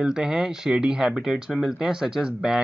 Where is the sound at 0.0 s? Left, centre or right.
Centre.